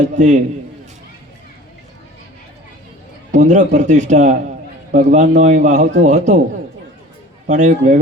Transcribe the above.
તે પુનઃ પ્રતિષ્ઠા ભગવાનનો અહીં વાહતો હતો, પણ એક.